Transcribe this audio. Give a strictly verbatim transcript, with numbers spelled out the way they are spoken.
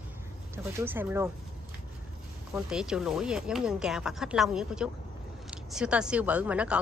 Cho cô chú xem luôn. Con tỉa chịu lũi vậy, giống như gà vặt hết lông vậy cô chú. Siêu to siêu bự mà nó còn.